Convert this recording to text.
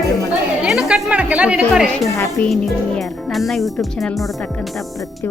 ಏನು cut ಮಾಡಕ್ಕೆಲ್ಲ. Wish happy new year. ನನ್ನ YouTube channel ನೋಡ್ತಕ್ಕಂಥ ಪ್ರತಿ.